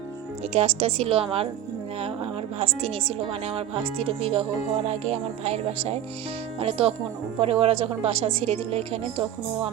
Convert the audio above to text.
এই গাছটা ছিল আমার আমার ভাস্তি নিয়েছিল, মানে আমার ভাস্তিরও বিবাহ হওয়ার আগে আমার ভাইয়ের বাসায়, মানে তখন পরে ওরা যখন বাসা ছেড়ে দিল এখানে, তখন ও।